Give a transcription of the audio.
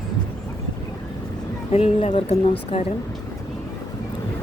എല്ലാവർക്കും നമസ്കാരം.